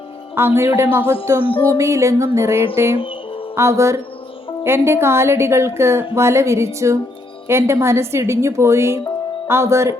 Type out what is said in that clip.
അങ്ങയുടെ മഹത്വം ഭൂമിയിലെങ്ങും നിറയട്ടെ. അവർ എന്റെ കാലടികൾക്ക് വല വിരിച്ചു. എന്റെ മനസ്സിടിഞ്ഞുപോയി. അവർ